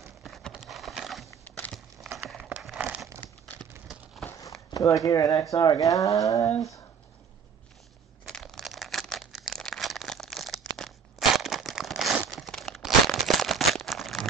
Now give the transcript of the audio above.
Good luck here in XR, guys.